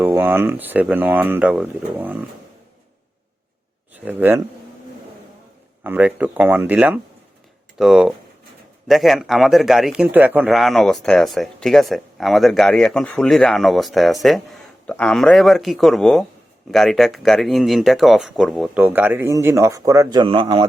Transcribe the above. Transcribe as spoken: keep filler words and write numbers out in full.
One seven one double zero one seven. আমরা একটু command দিলাম। তো দেখেন, আমাদের গাড়ি কিন্তু এখন রান অবস্থায় আছে, ঠিক আছে? আমাদের গাড়ি এখন ফুললি রান অবস্থায় আছে। তো আমরা এবার কি করব? গাড়িটা গাড়ির ইঞ্জিনটাকে অফ করব। তো গাড়ির ইঞ্জিন অফ করার জন্য আমাদের।